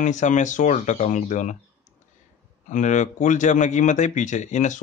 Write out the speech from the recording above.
સામે 16% મૂકી દેવાના અને કુલ જે આપણે કિંમત આપી છે એને.